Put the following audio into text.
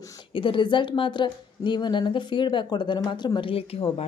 ಇದರ ರಿಸಲ್ಟ್ ಮಾತ್ರ ನೀವು ನನಗೆ ಫೀಡ್ಬ್ಯಾಕ್ ಕೊಡೋದನ್ನು ಮಾತ್ರ ಮರೀಲಿಕ್ಕೆ ಹೋಗಬೇಡ.